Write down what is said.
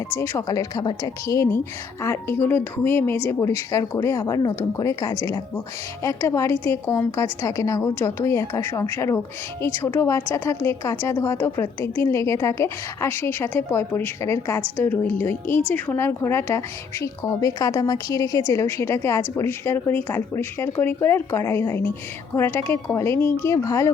গেছে, সকালের খাবারটা খেয়ে নিই, আর এগুলো ধুয়ে মেজে পরিষ্কার করে আবার নতুন করে কাজে লাগবো। একটা বাড়িতে কম কাজ থাকে না গো, যতই একা সংসার হোক, এই ছোটো বাচ্চা থাকলে কাঁচা ধোয়া তো প্রত্যেক দিন লেগে থাকে, আর সেই সাথে পয় পরিষ্কারের কাজ তো রইলই। এই যে সোনার ঘোড়াটা সেই কবে কাদা মাখিয়ে রেখেছিল, সেটাকে আজ পরিষ্কার করি কাল পরিষ্কার করি করে আর করাই হয়নি। ঘোড়াটাকে কলে নিয়ে গিয়ে ভালো।